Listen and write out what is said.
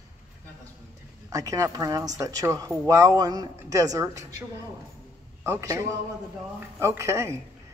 I cannot pronounce that. Chihuahuan Desert. Chihuahua. Okay. Chihuahua the dog. Okay.